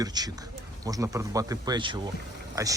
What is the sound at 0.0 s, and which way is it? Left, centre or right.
Speech, centre.